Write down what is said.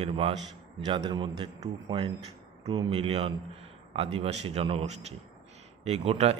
বাস, যাদের মধ্যে 2.2 মিলিয়ন আদিবাসী জনগোষ্ঠী। এই গোটা